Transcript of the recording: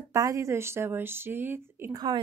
بدی داشته باشید، این کار.